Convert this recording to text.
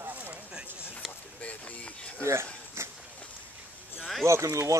Fucking bad knee. Yeah. Welcome to the one.